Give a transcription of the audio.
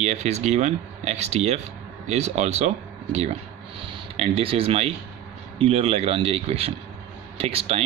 Is given, XTF is also given, and this is my Euler-Lagrange equation, fixed time.